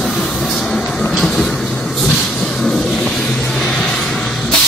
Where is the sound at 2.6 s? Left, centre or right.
Centre.